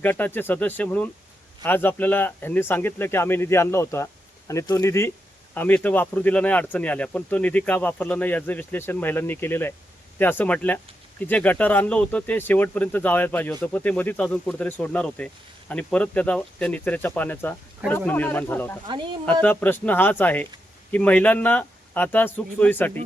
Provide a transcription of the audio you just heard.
गटाचे सदस्य म्हणून आज आपल्याला यांनी सांगितलं की आम्ही निधी आणला होता आणि तो निधी आम्ही इथं वापरू दिला नाही, अडचणी आल्या. पण तो निधी का वापरला नाही याचं विश्लेषण महिलांनी केलेलं आहे. ते असं म्हटल्या की जे गटार आणलं होतं ते शेवटपर्यंत जावायला पाहिजे होतं, पण ते मधीच अजून कुठेतरी सोडणार होते आणि परत त्याचा त्या निचऱ्याच्या पाण्याचा प्रश्न निर्माण झाला होता. आता प्रश्न हाच आहे की महिलांना आता सुखसोयीसाठी.